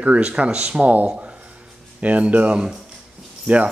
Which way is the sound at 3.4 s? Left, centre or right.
Right.